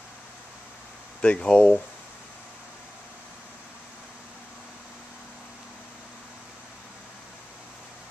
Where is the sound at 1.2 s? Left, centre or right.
Left.